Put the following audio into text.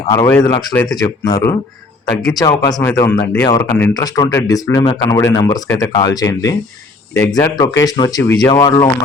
65 లక్షలు అయితే చెప్తున్నారు. తగ్గించే అవకాశం అయితే ఉందండి. ఎవరికైనా ఇంట్రెస్ట్ ఉంటే డిస్ప్లే మీద కనబడే నెంబర్స్కి అయితే కాల్ చేయండి. ఇది ఎగ్జాక్ట్ లొకేషన్ వచ్చి విజయవాడలో ఉన్న.